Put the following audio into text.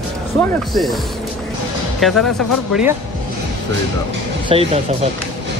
स्वागत से। कैसा रहा सफ़र? बढ़िया? सही था। सही था सफ़र।